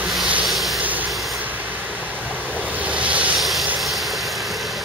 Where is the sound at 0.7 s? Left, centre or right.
Right.